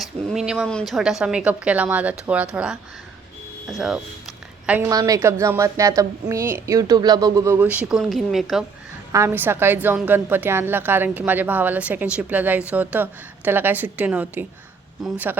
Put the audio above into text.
Minimum छोटासा makeup केला माझा थोडा थोडा असं, कारण की मला मेकअप जमत नाही. आता मी यूट्यूबला बघू बघू शिकून घेईन मेकअप. आम्ही सकाळीच जाऊन गणपती आणला, कारण की माझ्या भावाला सेकंड शिफ्टला जायचं होतं, त्याला काही सुट्टी नव्हती. मग सकाळी.